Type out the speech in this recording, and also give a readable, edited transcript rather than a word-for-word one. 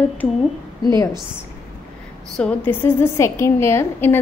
The two layers. So this is the second layer. In a